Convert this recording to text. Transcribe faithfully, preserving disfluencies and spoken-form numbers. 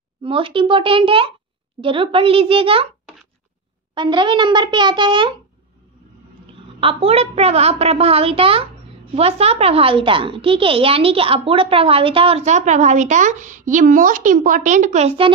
Most important है, जरूर पढ़ लीजिएगा। पंद्रहवें नंबर पे आता है अपूर्ण प्रभाविता व सप्रभाविता, ठीक है, यानी कि अपूर्ण प्रभाविता और सप्रभाविता, ये most important question.